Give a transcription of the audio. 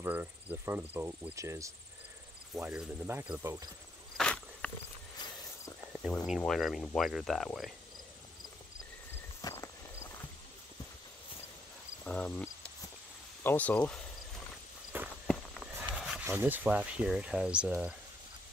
The front of the boat, which is wider than the back of the boat. And when I mean wider, I mean wider that way. Also, on this flap here, it has a